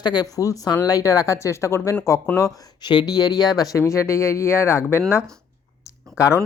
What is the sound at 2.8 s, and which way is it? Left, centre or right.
Speech, left.